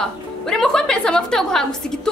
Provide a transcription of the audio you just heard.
Uri mu kumpeza amavuta yo guhaha gusa.